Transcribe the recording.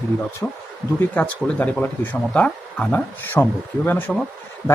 পাচ্ছ। দুটি কাজ করলে দাঁড়িপাল্লাটি কি সমতা আনা সম্ভব। কিভাবে আনা সম্ভব?